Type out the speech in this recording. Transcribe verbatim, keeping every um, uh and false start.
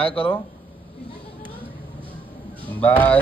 Bye କର, bye.